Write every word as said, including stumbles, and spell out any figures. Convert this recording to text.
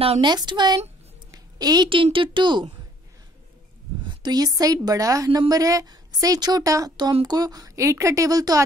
Now next one, eight into two, तो ये side बड़ा नंबर है, साइड छोटा, तो हमको एट का टेबल तो।